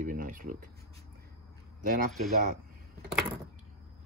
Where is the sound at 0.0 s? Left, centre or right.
Right.